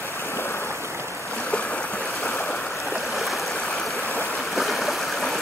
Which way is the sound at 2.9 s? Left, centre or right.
Centre.